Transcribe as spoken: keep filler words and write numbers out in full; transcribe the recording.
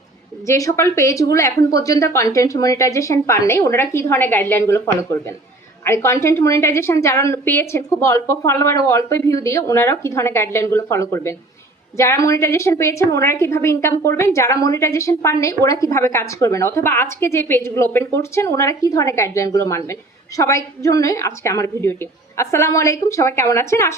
যে সকল পেজগুলো এখন পর্যন্ত কন্টেন্ট মনিটাইজেশন পান নাই, ওনারা কি ধরনের গাইডলাইনগুলো ফলো করবেন, আর কন্টেন্ট মনিটাইজেশন যারা পেয়েছেন খুব অল্প ফলোয়ার ও অল্প ভিউ দিয়ে, ওনারাও কি ধরনের গাইডলাইনগুলো ফলো করবেন, যারা মনিটাইজেশন পেয়েছেন ওনারা কিভাবে ইনকাম করবেন, যারা মনিটাইজেশন পান নাই ওরা কিভাবে কাজ করবেন, অথবা আজকে যে পেজগুলো ওপেন করছেন ওনারা কি ধরনের গাইডলাইনগুলো মানবেন, সবাই জন্যই আজকে আমার ভিডিওটি। আসসালামু আলাইকুম, সবাই কেমন আছেন? আশা